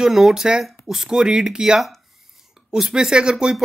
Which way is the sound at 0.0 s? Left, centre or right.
Centre.